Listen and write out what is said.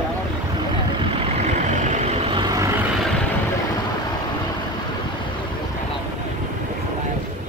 (no speech)